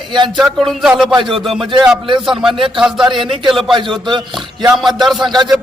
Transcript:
यांच्याकडून झालं पाहिजे होतं, म्हणजे आपले सन्माननीय खासदार यांनी केलं पाहिजे होतं. या मतदारसंघाचे.